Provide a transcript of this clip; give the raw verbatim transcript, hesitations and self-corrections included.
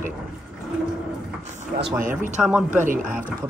That's why every time on bedding, I have to put